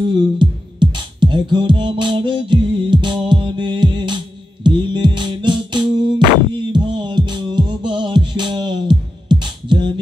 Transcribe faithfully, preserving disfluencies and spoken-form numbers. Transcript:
এখন আমার জীবনে দিলে না তুমি ভালোবাসা, জানি।